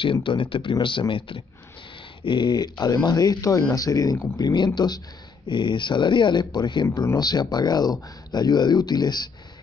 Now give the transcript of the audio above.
En este primer semestre. Además de esto, hay una serie de incumplimientos salariales. Por ejemplo, no se ha pagado la ayuda de útiles.